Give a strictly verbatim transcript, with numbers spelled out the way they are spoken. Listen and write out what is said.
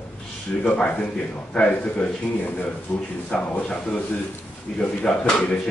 十个百分点哦，在这个青年的族群上，我想这个是一个比较特别的现。